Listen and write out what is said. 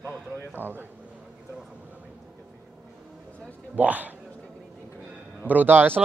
Buah. Brutal. Esa.